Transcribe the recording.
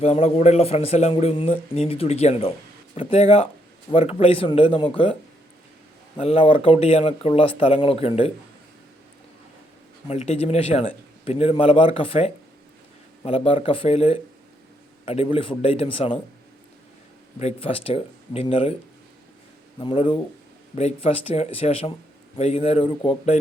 അപ്പോൾ നമ്മളെ കൂടെയുള്ള ഫ്രണ്ട്സ് എല്ലാം കൂടി ഒന്ന് നീന്തി തുടിക്കുകയാണ് കേട്ടോ. പ്രത്യേക വർക്ക് പ്ലേസ് ഉണ്ട് നമുക്ക്, നല്ല വർക്കൗട്ട് ചെയ്യാനൊക്കെ ഉള്ള സ്ഥലങ്ങളൊക്കെ ഉണ്ട്. മൾട്ടി ജിംനേഷ്യമാണ്. പിന്നെ ഒരു മലബാർ കഫേ. മലബാർ കഫേയിൽ അടിപൊളി ഫുഡ് ഐറ്റംസാണ്. Breakfast, dinner. നമ്മളൊരു ബ്രേക്ക്ഫാസ്റ്റ് ശേഷം വൈകുന്നേരം ഒരു കോക്ടെയിൽ.